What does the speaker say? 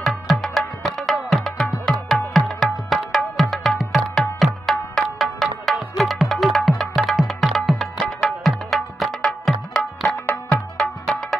(no speech)